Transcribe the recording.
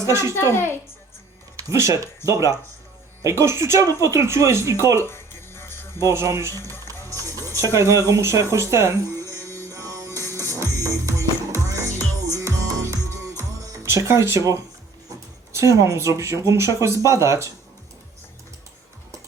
Zgasić to. Dalej. Wyszedł, dobra. Ej, gościu, czemu potrąciłeś Nicole? Boże, on już. Czekaj, no ja go muszę jakoś ten. Czekajcie, bo. Co ja mam mu zrobić? Ja go muszę jakoś zbadać.